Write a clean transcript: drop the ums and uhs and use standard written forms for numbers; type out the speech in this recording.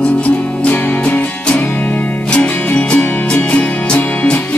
(no speech)